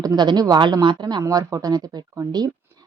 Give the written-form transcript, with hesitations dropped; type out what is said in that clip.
ఉంటుంది కదండి, వాళ్ళు మాత్రమే అమ్మవారి ఫోటోని అయితే పెట్టుకోండి.